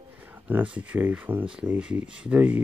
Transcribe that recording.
And that's the truth, honestly. She does.